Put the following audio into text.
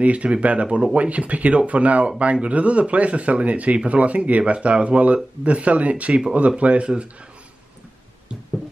Needs to be better, but look what you can pick it up for now at Banggood. There's other places selling it cheap as well. I think GearBest are as well. They're selling it cheap at other places.